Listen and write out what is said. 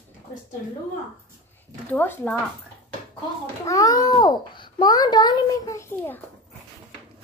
Kristen lua. The door's locked. Oh, Mom, don't make my hair.